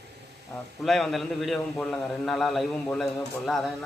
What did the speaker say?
குள்ளாய் வந்ததுலேருந்து வீடியோவும் போடலங்க. 2 நாளாக லைவும் போடல, எதுவுமே போடல. அதான் என்ன.